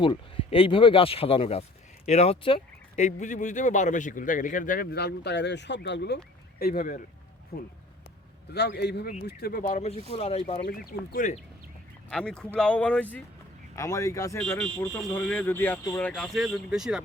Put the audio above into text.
ফুল এইভাবে গাছ সাজানো গাছ, এরা হচ্ছে এই বুঝতে হবে 12 মাসি কুল। দেখেন এখানে দেখেন ডালগুলো তাকায় দেখেন সব ডালগুলো এইভাবে ফুল। তো যাই হোক, এইভাবে বুঝতে হবে 12 মাসি কুল। আর এই 12 মাসি কুল করে আমি খুব লাভবান হয়েছি। আমার এই গাছে ধরেন প্রথম ধরনের যদি এত বড় গাছে যদি বেশি না।